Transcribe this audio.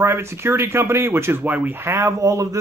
Private security company, which is why we have all of this.